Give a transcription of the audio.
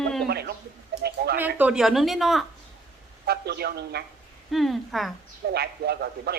มันก็บ่ได้ลงทุนปานใด เพราะว่า แม่นตัวเดียวนึงนี่เนาะ ครับ ตัวเดียวหนึ่งนะ ค่ะ หลายตัวก็สิบ่ได